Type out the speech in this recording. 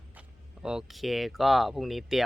โอเคก็พรุ่งนี้เตรียม